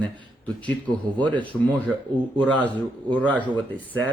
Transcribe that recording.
Тут чітко говорять, що може уражувати серце.